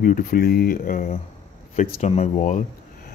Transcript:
Beautifully fixed on my wall.